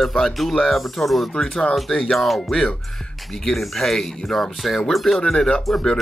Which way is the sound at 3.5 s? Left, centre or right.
Centre.